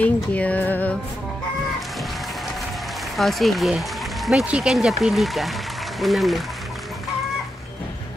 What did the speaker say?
Thank you. O, sige. May chicken dyan, pili ka. Una mo.